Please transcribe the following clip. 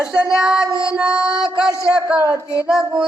दर्शनाविना कसे कळतील गुण.